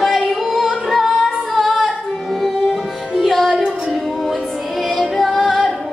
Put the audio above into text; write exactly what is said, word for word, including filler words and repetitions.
Твою красоту, я люблю тебя.